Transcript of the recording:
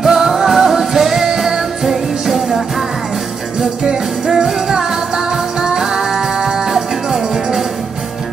Oh, temptation, I looking through my door.